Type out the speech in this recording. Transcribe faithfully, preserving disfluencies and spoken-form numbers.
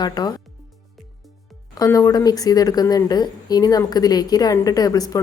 കേട്ടോ. ഒന്നുകൂടെ മിക്സ് ചെയ്തെടുക്കുന്നുണ്ട്. ഇനി നമുക്കിതിലേക്ക് രണ്ട് ടേബിൾ സ്പൂൺ.